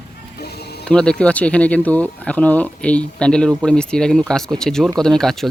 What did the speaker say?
তোমরা দেখতে পাচ্ছ এখানে কিন্তু এখনও এই প্যান্ডেলের উপরে মিস্ত্রিরা কিন্তু কাজ করছে, জোর কদমে কাজ চলছে।